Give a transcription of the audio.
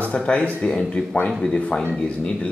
Anesthetize the entry point with a fine gauge needle.